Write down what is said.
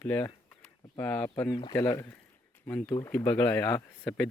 आपण त्याला म्हणतो की बगळा आहे हा सफेद.